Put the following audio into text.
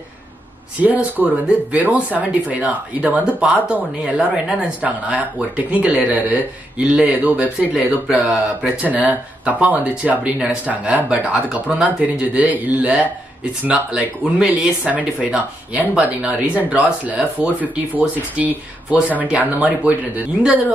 CRS score வந்து வெறும் 75 தான். இதை வந்து பார்த்த உடனே எல்லாரும் என்ன நினைச்சிட்டாங்கன்னா, ஒரு டெக்னிக்கல் எரரு இல்லை, ஏதோ வெப்சைட்ல ஏதோ பிரச்சனை தப்பா வந்துச்சு அப்படின்னு நினைச்சிட்டாங்க. பட் அதுக்கப்புறம் தான் தெரிஞ்சது, இல்லை it's not like உண்மையிலேயே 75 தான். ஏன்னு பார்த்தீங்கன்னா ரீசன்ட் ட்ராஸ்ல 450, 460, 470 அந்த மாதிரி போயிட்டு இருந்தது. இந்த தடவை.